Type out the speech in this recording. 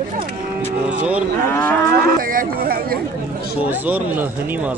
Бозор 9,5.